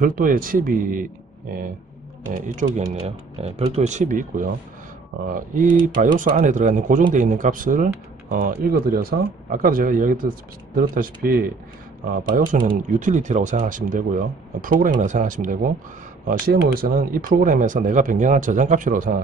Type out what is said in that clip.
별도의 칩이 이쪽에 있네요. 별도의 칩이 있고요. 이 바이오스 안에 들어가 있는 고정되어 있는 값을 읽어들여서 아까도 제가 이야기 드렸다시피 바이오스는 유틸리티라고 생각하시면 되고요. 프로그램이라고 생각하시면 되고 CMOS는 이 프로그램에서 내가 변경한 저장값이라고.